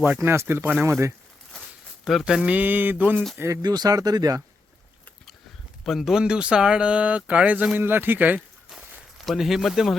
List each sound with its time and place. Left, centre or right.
0.2 s speech: right
2.2 s speech: centre
2.6 s a sound: right
3.4 s speech: right
5.8 s speech: centre; by 7.7 s right
7.8 s a sound: right
9.4 s speech: centre